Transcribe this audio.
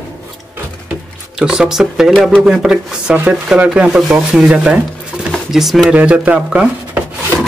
तो सबसे पहले आप लोग को यहाँ पर एक सफ़ेद कलर का यहाँ पर बॉक्स मिल जाता है, जिसमें रह जाता है आपका।